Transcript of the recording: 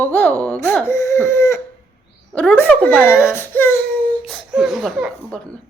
ग ग, रडू नको बाळा. बरं बरं.